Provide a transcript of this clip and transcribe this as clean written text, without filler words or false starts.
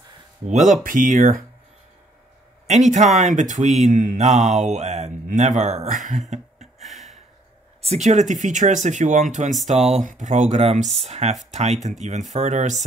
will appear anytime between now and never. Security features, if you want to install programs, have tightened even further.